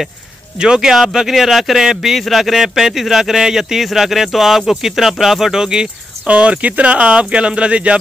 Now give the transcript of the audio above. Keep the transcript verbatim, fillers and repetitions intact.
जो कि आप बकरियां रख रहे हैं, बीस रख रहे हैं, पैंतीस रख रहे हैं या तीस रख रहे हैं, तो आपको कितना प्रॉफिट होगी और कितना आपके अल्हम्दुलिल्लाह से जब।